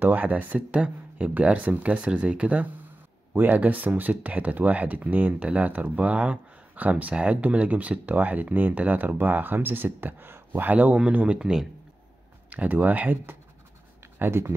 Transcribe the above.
1 على 6، يبقى أرسم كسر زي كده وأقسمه 6 حتت، 1 2 3 4 5، هعدهم ألاقيهم 6، 1 2 3 4 5 6، وحلون منهم 2، أدي 1 أدي 2.